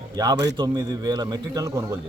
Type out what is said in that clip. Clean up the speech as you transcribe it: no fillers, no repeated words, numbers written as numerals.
59,000 metric టన్నులు కొనుగోలు.